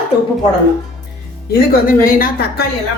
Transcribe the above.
உப்பு போடணும். இதுக்கு வந்து மெயினாக தக்காளி எல்லாம்.